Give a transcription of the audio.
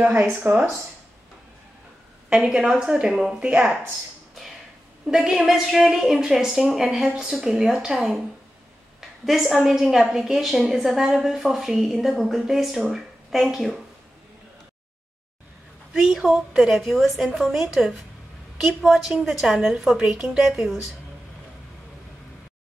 Your high scores, and you can also remove the ads. The game is really interesting and helps to kill your time. This amazing application is available for free in the Google Play Store. Thank you. We hope the review is informative. Keep watching the channel for breaking reviews.